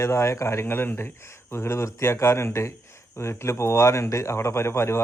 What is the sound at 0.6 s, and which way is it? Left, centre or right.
Speech, left.